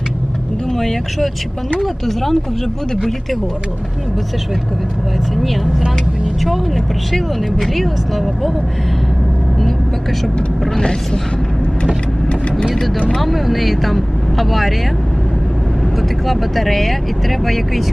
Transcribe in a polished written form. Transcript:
Думаю, якщо чіпанула, то зранку вже буде боліти горло. Ну, бо це швидко відбувається. Ні, зранку нічого не прошило, не боліло, слава Богу. Ну, поки що пронесло. Їду до мами, у неї там аварія, потекла батарея, і треба якийсь.